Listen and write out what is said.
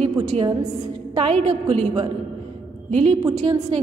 Lilliputians tied up Gulliver. Lilliputians ने।